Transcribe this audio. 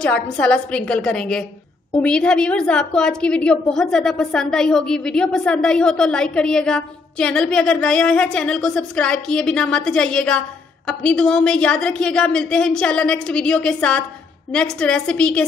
Chaat masala sprinkle करेंगे। उम्मीद है व्यूअर्स आपको आज की वीडियो बहुत ज़्यादा पसंद आई होगी। वीडियो पसंद आई हो तो लाइक करिएगा। चैनल पे अगर नए आए हैं चैनल को सब्सक्राइब किए बिना मत जाइएगा। अपनी दुआओं में याद रखिएगा। मिलते हैं इंशाल्लाह नेक्स्ट वीडियो के साथ, नेक्स्ट रेसिपी के।